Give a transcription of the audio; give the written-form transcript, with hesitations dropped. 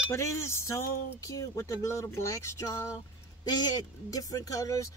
But it is so cute with the little black straw. They had different colors.